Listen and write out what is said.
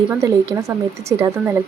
ദീപം തെളിയിക്കുന്ന സമയത്ത് ചിരാത് നിലത്ത്.